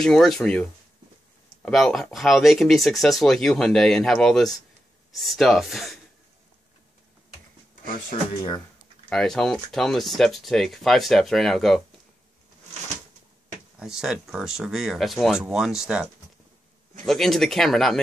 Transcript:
Words from you about how they can be successful like you one day and have all this stuff. Persevere. All right, tell them the steps to take. 5 steps right now. Go. I said persevere. That's one. That's one step. Look into the camera, not me.